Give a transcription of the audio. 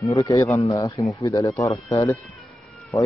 نريك أيضا أخي مفيد الإطار الثالث.